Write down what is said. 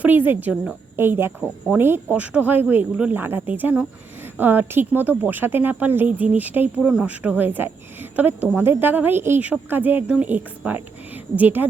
ফ্রিজের জন্য। এই দেখো, অনেক কষ্ট হয় গো এগুলো লাগাতে, জানো, ঠিক মতো বসাতে না পারলে জিনিসটাই পুরো নষ্ট হয়ে যায়। তবে তোমাদের দাদাভাই এই সব কাজে একদম এক্সপার্ট, যেটা।